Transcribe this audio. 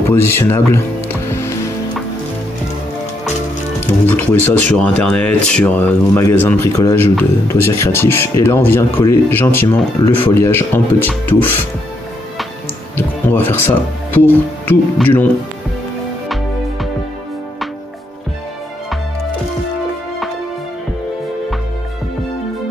Repositionnable. Donc vous trouvez ça sur internet, sur vos magasins de bricolage ou de loisirs créatifs. Et là on vient coller gentiment le foliage en petites touffes. Donc on va faire ça pour tout du long.